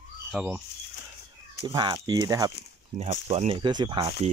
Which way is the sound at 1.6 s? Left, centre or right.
Centre.